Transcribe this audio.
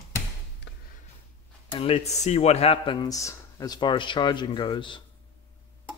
And let's see what happens as far as charging goes.